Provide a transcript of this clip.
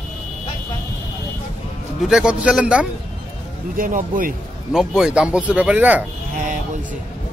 দুটাই কত চাইলেন দাম? দুটাই 90। 90 দাম বলছে ব্যাপারীরা? হ্যাঁ বলছে।